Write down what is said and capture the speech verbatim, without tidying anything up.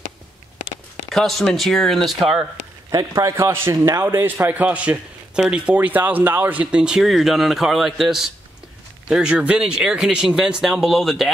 Custom interior in this car. Heck, probably cost you, nowadays, probably cost you thirty, forty thousand dollars to get the interior done on a car like this. There's your vintage air conditioning vents down below the dash.